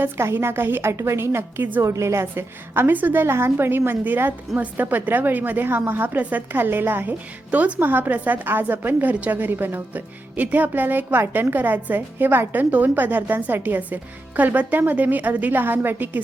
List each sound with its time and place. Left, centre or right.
0.0 s a woman's voice: right
1.8 s a woman's voice: right